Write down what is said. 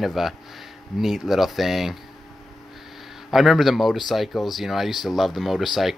Of a neat little thing. I remember the motorcycles. You know, I used to love the motorcycles.